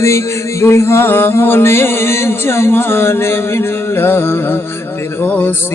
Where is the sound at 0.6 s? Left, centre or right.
Left.